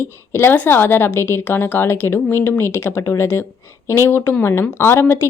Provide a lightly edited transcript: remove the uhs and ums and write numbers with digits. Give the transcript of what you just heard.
இலவச ஆதார் அப்டேட்டிற்கான காலக்கெடு மீண்டும் நீட்டிக்கப்பட்டுள்ளது. நினைவூட்டும் வண்ணம் ஆரம்பத்தில்.